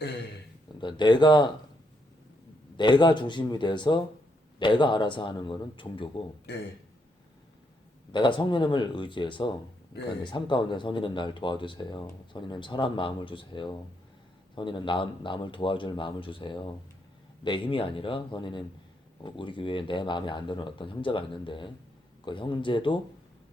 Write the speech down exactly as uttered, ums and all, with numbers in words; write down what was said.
예. 그러니까 내가 내가 중심이 돼서 내가 알아서 하는 거는 종교고 예. 내가 성령님을 의지해서 그러니까 예. 내 삶 가운데 성령님 날 도와주세요. 성령님 선한 마음을 주세요. 성령님 남, 남을 도와줄 마음을 주세요. 내 힘이 아니라 성령님, 우리 교회에 내 마음에 안 드는 어떤 형제가 있는데 그 형제도.